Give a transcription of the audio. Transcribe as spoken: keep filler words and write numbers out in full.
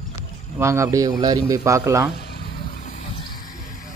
வாங்க அப்படியே உள்ளாரையும் போய் பார்க்கலாம்.